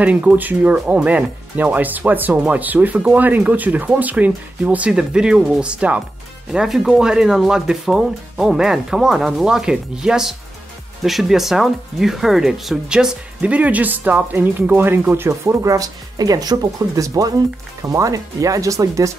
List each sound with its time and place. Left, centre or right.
0.0 s speech: right
6.5 s a woman's voice: centre; by 19.1 s right